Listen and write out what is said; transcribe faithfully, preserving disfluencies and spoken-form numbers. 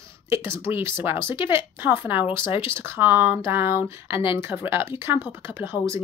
It doesn't breathe so well. So give it half an hour or so just to calm down and then cover it up. You can pop a couple of holes in.